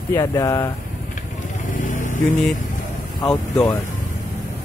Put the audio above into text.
Ada unit outdoor.